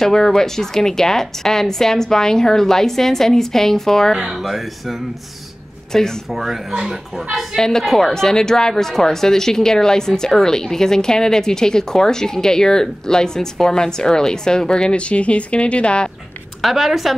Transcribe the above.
Show her what she's going to get. And Sam's buying her license and he's paying for her license, paying for it, and the course. And the course, and a driver's course, so that she can get her license early. Because in Canada, if you take a course, you can get your license 4 months early. So he's going to do that. I bought her some.